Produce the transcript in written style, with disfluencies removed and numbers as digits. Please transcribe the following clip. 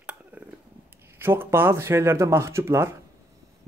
Çok bazı şeylerde mahcuplar.